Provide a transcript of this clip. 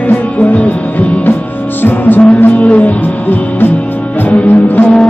过去，心情冷冷，艰苦。